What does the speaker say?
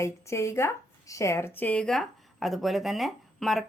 Like ചെയ്യുക, share ചെയ്യുക, അതുപോലെ തന്നെ.